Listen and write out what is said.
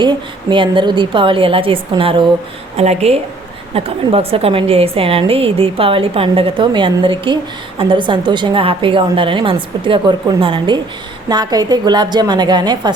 మీ అందరూ దీపావళి ఎలా చేసుకున్నారు అలాగే నా కామెంట్ బాక్స్లో కమెంట్ చేసేయండి. ఈ దీపావళి పండుగతో మీ అందరికీ అందరూ సంతోషంగా హ్యాపీగా ఉండాలని మనస్ఫూర్తిగా కోరుకుంటున్నానండి. నాకైతే గులాబ్ జామ్ అనగానే ఫస్ట్.